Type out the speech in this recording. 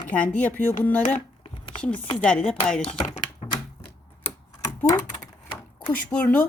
Kendi yapıyor bunları. Şimdi sizlerle de paylaşacağım. Bu kuşburnu.